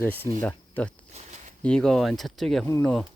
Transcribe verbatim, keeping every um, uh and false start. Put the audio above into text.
있습니다. 또 이거원 저쪽에 홍로.